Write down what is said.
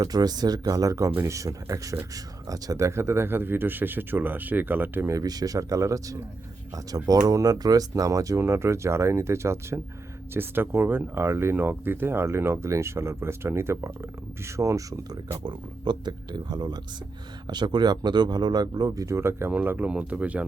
ড্রেসের colour combination 100 100। আচ্ছা, দেখাতে দেখাতে ভিডিও শেষে চলে আসে। এই কালারটা মেবি শেষ, আর কালার আছে? আচ্ছা, বড় ওনার ড্রেস, নামাজি ওনার ড্রেস যারাই নিতে চাচ্ছেন চেষ্টা করবেন আর্লি নক দিতে। আর্লি নক দিলে ইনশাল্লাহ ড্রেসটা নিতে পারবেন। ভীষণ সুন্দর এই কাপড়গুলো, প্রত্যেকটাই ভালো লাগছে। আশা করি আপনাদেরও ভালো লাগলো। ভিডিওটা কেমন লাগলো মন্তব্যে জানাবেন।